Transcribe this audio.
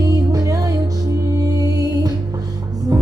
Гуляючи.